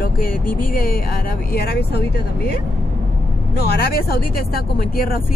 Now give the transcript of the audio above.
Lo que divide Arabia, ¿y Arabia Saudita también? No, Arabia Saudita está como en tierra firme.